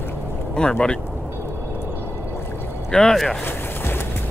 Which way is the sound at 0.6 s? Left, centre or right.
Centre.